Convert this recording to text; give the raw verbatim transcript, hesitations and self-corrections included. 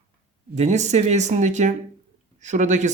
Deniz seviyesindeki şuradaki